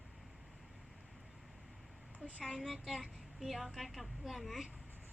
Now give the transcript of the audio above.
ผู้ชายน่าจะมีออกัสกับเพื่อนนะ